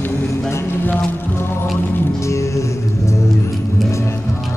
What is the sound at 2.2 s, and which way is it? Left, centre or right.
Music, left.